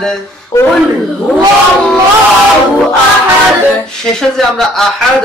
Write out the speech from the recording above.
কুল হুয়াল্লাহু আহাদ। শেষে যে আমরা আহাদ।